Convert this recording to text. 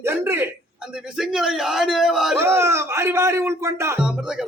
என்று அந்த விஷங்களை யானே வாரி வாரி வாரி உள்கொண்டார். அமிர்த.